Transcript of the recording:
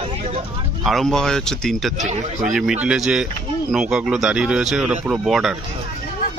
আরম্ভ হয় হচ্ছে 3টার থেকে। ওই যে মিডলে যে নৌকাগুলো দাঁড়িয়ে রয়েছে ওটা পুরো বর্ডার।